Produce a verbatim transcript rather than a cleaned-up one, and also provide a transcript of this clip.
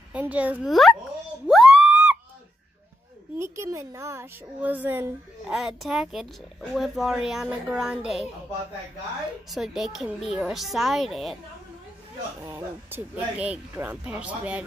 And just look! What? Nicki Minaj was in a package with Ariana Grande. So they can be recited and to the gay grandparents.